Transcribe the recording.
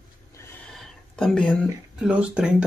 También los 30